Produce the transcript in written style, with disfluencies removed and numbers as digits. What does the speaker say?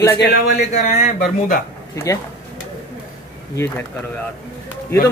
इसके अलावा लेकर आए हैं बरमूदा। ठीक है, ये चेक करो यार, ये तो।